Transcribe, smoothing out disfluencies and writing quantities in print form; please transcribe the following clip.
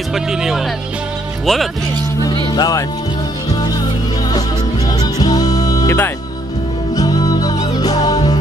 Схватили его. Ловят? Смотри. Давай. Кидай.